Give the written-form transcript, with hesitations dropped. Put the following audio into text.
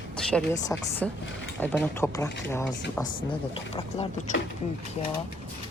Dışarıya saksı. Ay, bana toprak lazım aslında da topraklar da çok büyük ya.